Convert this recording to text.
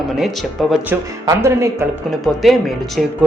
అనే చెప్పవచ్చు. అందరినీ కలుపుకుని పోతే మేలు చేకూరు.